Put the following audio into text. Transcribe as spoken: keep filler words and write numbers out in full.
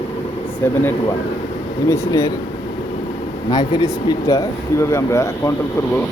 seven eight one. এই মেশিনের নাইফের স্পিডটা কীভাবে আমরা কন্ট্রোল করব।